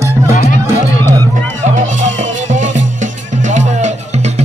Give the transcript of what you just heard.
অবস্থান কৰিব যাতে।